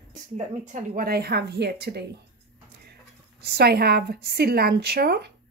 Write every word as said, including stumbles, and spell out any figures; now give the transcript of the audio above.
Let me tell you what I have here today. So I have cilantro.